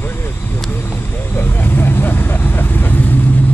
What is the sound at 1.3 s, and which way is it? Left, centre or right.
Vehicle, left.